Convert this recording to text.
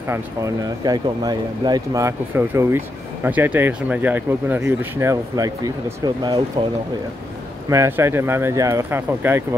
Gaan ze gewoon kijken om mij blij te maken of zo, zoiets. Maar ik zei tegen ze met ja, ik wil ook weer naar Rio de Janeiro gelijk vliegen. Dat scheelt mij ook gewoon nog weer. Maar ja, zij tegen mij met ja, we gaan gewoon kijken wat.